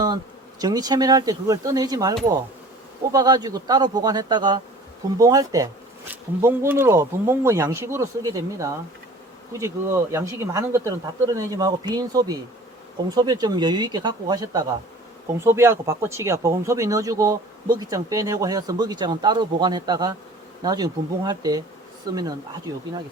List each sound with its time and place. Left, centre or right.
0.6 s speech: centre